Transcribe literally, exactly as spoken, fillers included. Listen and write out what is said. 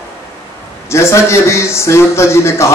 जैसा कि अभी संयुक्ता जी ने कहा।